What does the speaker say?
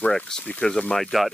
Bricks because of my